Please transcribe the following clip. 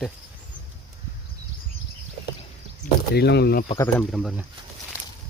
தெரியல, உங்களுக்கு நான் பக்கத்தில் காமிக்கிறேன் பாருங்கள்.